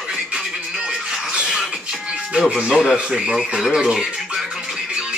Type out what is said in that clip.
They don't even know that shit, bro. For real though.